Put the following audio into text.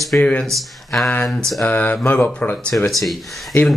Experience and mobile productivity. Even